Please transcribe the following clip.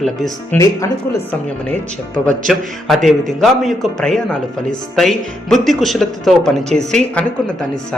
లభిస్తుంది. అనుకూల సమయం అనే చెప్పవచ్చు. అదేవిధంగా మీ యొక్క ప్రయాణాలు ఫలిస్తాయి. బుద్ధి కుశలతతో పనిచేసి అనుకున్న దాన్ని.